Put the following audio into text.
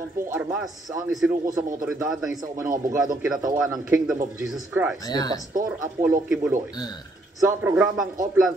10 armas ang isinuko sa mga otoridad ng isa umanong abogadong kinatawan ng Kingdom of Jesus Christ ni Pastor Apollo Quiboloy. Sa programang Oplan.